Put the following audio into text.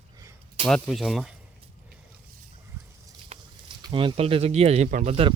વાત પૂછોમાં. અમે પલટે તો ગયા છીએ, પણ વધારે.